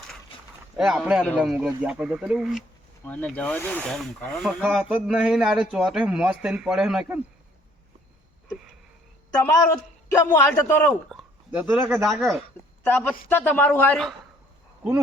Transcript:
એ આપણે આડું લે મોગરાજી, આપણે જતો રહેવું. મને જવા દે ને ઘેર ઊંઘાડો મને. ખાતો જ નહીં ને, આરે ચોટે મસ્ત થઈને પડે ને કન. તમારો કેમ હું હાલ જતો રહું? જતો રહે કે ધાક. તા પત્તા તમારું હાર્યું. કોનું?